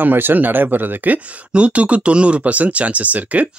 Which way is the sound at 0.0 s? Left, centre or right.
Right.